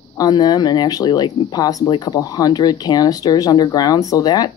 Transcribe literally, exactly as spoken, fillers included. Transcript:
on them, and actually like possibly a couple hundred canisters underground. So that